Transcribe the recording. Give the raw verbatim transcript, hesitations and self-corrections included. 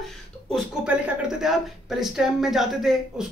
तो उसको पहले क्या करते थे आप, पहले स्टेम में जाते थे, उस।